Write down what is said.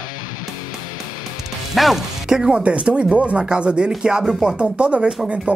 Não! O que que acontece? Tem um idoso na casa dele que abre o portão toda vez que alguém toca.